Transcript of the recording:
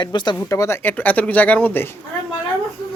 বস্তা ভুট্টা পাতা এতটুকু জায়গার মধ্যে।